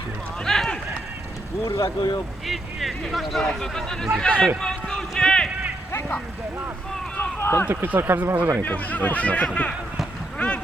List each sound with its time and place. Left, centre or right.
0.4 s run: centre
1.6 s speech: left
2.0 s speech: left
2.5 s speech: centre
4.6 s clip-clop: centre
7.2 s run: left
7.7 s speech: right
8.6 s speech: left
10.3 s a sound: centre